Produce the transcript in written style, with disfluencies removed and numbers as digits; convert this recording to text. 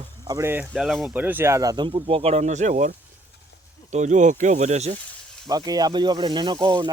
આપણે ડાલામાં ભર્યો છે. આ રાધનપુર પકડવાનો છે વોર. તો જુઓ કેવો ભર્યો છે. બાકી આ બાજુ આપણે નનકો.